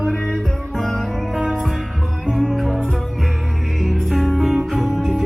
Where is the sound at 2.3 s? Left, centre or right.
Centre.